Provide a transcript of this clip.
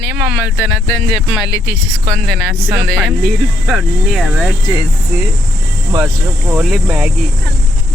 మమ్మల్ని తినద్దని చెప్పి మళ్ళీ తీసేసుకొని తినేస్తుంది. పన్నీర్ అన్నీ అవాయిడ్ చేసి మష్రూమ్, ఓన్లీ మ్యాగీ.